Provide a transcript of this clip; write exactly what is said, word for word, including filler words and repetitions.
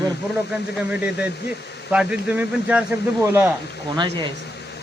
भरपूर लोकांचे कमेंट येत आहेत की पाटील, तुम्ही पण चार शब्द बोला. कोणाची आहे?